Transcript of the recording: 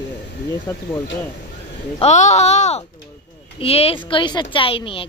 ये सच बोलता है। ओ ये कोई सच्चाई नहीं है।